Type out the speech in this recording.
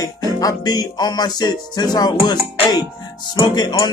I be on my shit since I was 8. Smoking on.